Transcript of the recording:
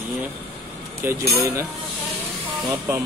Que é de lei, né? Uma.